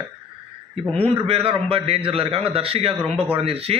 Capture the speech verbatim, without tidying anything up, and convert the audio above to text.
இப்போ மூன்று பேர் தான் ரொம்ப டேஞ்சரில் இருக்காங்க. தர்ஷிகாவுக்கு ரொம்ப குறைஞ்சிருச்சு.